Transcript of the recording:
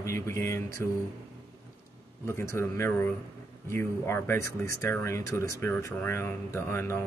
You begin to look into the mirror, you are basically staring into the spiritual realm, the unknown.